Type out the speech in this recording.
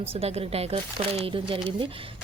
దగ్గర డయాగ్రామ్స్ కూడా వేయడం జరిగింది.